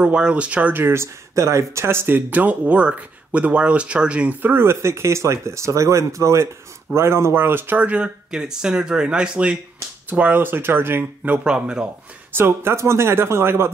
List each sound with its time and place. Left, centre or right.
0.0 s speech: centre
0.7 s speech: right; by 9.6 s centre
10.0 s speech: right
11.2 s speech: centre
12.3 s speech: right